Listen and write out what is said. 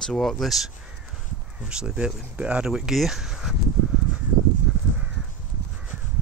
To walk this. Obviously a bit harder with gear.